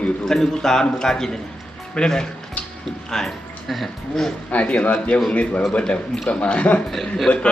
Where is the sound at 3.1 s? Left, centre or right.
Centre.